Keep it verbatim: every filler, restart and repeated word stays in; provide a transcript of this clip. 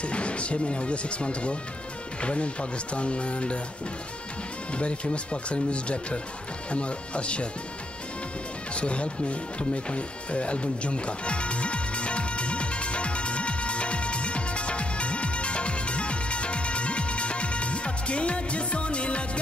छः महीने हो गए, six month ago, I went in Pakistan and uh, very famous Pakistani music director M R Arshad. So he helped me to make my uh, album Jhumka. अखियां च सोनी।